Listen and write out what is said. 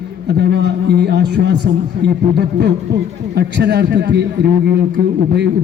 അഥവാ ഈ ആശ്വാസം, ഈ പുതപ്പ് അക്ഷരാർത്ഥത്തിൽ രോഗികൾക്ക്.